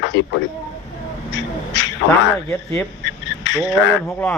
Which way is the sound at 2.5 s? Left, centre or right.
Centre.